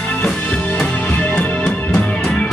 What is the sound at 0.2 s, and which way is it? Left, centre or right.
Music, left.